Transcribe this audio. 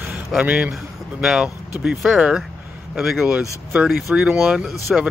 I mean, now, to be fair, I think it was 33 to 1, 7.